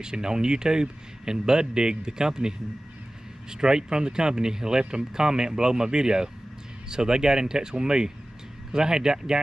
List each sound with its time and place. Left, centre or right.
0.0 s speech: right